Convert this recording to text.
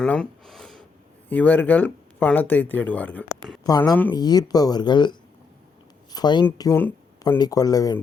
இவர்கள் பணத்தை தேடுவார்கள். பணம் ஈர்ப்பவர்கள் ஃபைன் டியூன் பண்ணிக்கொள்ள வேண்டும்.